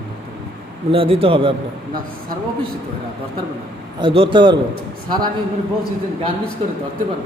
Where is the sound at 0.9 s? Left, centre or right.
Right.